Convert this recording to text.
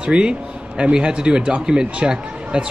3, and we had to do a document check. That's